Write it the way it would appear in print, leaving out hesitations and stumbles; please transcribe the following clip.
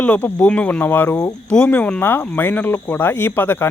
లోపు భూమి ఉన్నవారు, భూమి ఉన్న మైనర్లు కూడా ఈ పథకాన్ని.